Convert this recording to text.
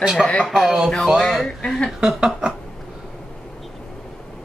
The heck? Out of Oh, fuck. nowhere.